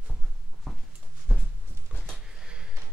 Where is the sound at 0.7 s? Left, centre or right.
Centre.